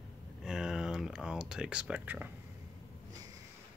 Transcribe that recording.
And I'll take Spectra.